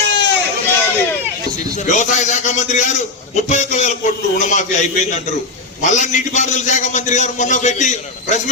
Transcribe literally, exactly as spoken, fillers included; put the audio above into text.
వ్యవసాయ శాఖ మంత్రి గారు ముప్పై ఒక్క వేల కోట్లు రుణమాఫీ అయిపోయింది అంటారు. మళ్ళా నీటిపారుదల శాఖ మంత్రి గారు మొన్న పెట్టి ప్రెస్.